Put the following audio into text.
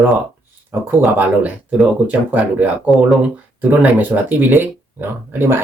တော့အခုကဘာလုပ်လဲသူတို့အခုကြံ့ဖွတ်လူတွေကအကုန်လုံးသူတို့နိုင်မယ်ဆိုတာသိပြီလေနော်အဲ့ဒီမှာ။